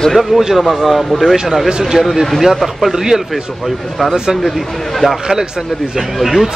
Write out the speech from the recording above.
نو دغه وجه نه هغه motivation اخیستو چې یاره د دنیا ته خپل real face وښایو، پښتانه څنګه دي، دا خلک څنګه دي، زموږ youth.